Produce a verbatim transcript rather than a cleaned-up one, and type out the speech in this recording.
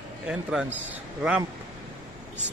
Entrance ramp.